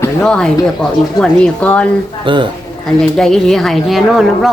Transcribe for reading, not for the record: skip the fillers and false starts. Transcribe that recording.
รอให้เรียกออกอีกงวดนี้ก่อน เออ อันอยากได้อีหลีให้แน่นอนรับรอง